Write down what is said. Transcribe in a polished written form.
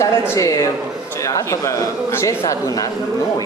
Arăt ce s-a adunat. Nu,